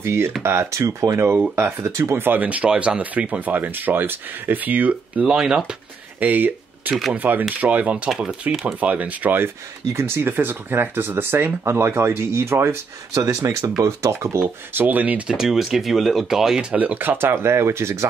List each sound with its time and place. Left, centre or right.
0.0 s speech: right
1.5 s speech: right
1.9 s speech: right
2.1 s speech: right
5.2 s speech: centre
6.1 s a sound: right
7.2 s speech: right
8.2 s speech: centre
8.7 s speech: right
13.1 s speech: right
14.7 s speech: right
15.3 s speech: centre
16.7 s speech: right